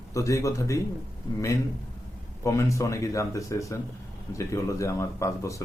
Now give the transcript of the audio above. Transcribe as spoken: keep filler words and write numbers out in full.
তো যেই কথাটি মেন কমেন্টস অনেকে জানতে চেয়েছেন, যেটি হলো যে আমার পাঁচ বছর।